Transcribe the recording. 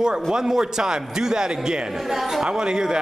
One more time. Do that again. I want to hear that.